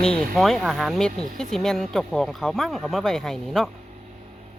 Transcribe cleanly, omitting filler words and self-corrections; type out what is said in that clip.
นี่หอยอาหารเม็ดนี่คือสิแม่นเจ้าของเขามั่งเอามาไว้ให้นี่เนาะ